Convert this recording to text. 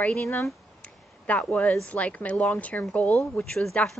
Writing them. That was like my long-term goal, which was definitely